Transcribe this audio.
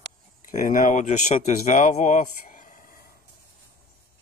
Okay, now we'll just shut this valve off.